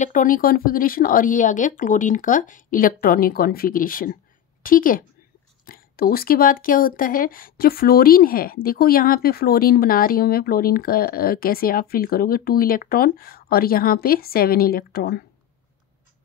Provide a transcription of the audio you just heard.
Electronic configuration और ये आ गया क्लोरीन का इलेक्ट्रॉनिक कॉन्फ़िगरेशन, ठीक है। तो उसके बाद क्या होता है, जो फ्लोरीन है, देखो यहाँ पे फ्लोरीन बना रही हूँ मैं, फ्लोरीन का कैसे आप फिल करोगे, 2 इलेक्ट्रॉन और यहाँ पे 7 इलेक्ट्रॉन।